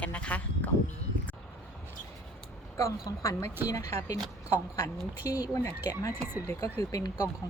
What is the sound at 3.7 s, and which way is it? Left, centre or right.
Speech, left.